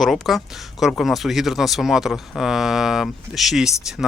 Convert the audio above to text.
Коробка. Коробка у нас тут гідротрансформатор 6 на